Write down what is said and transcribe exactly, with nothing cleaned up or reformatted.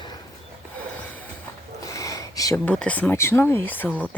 Щоб бути смачною і солодкою.